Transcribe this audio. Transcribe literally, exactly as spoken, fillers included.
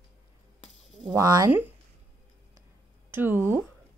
One, two.